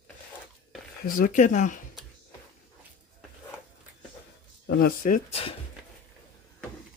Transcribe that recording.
It's okay now. Gonna sit.